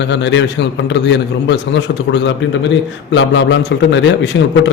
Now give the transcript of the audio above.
நிறைய விஷயங்கள் பண்ணுறது எனக்கு ரொம்ப சந்தோஷத்தை கொடுக்குது அப்படின்ற மாதிரி பிளா பிளா பிளான்னு சொல்லிட்டு நிறைய விஷயங்கள் போட்டு.